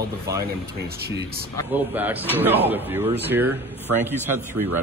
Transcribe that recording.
The vine in between his cheeks. A little backstory for the viewers here. Frankie's had 3 red.